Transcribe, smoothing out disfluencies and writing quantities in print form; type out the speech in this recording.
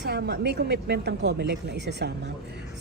May commitment ang COMELEC na isasama.